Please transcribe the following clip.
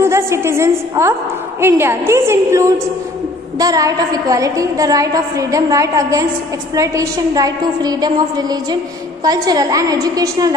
To the citizens of India. These includes the right of equality, the right of freedom, right against exploitation, right to freedom of religion, cultural and educational.